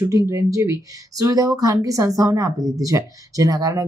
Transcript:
Shooting range જેવી સુવિધાઓ ખાનગી સંસ્થાઓને આપી દીધી છે, જેના કારણે.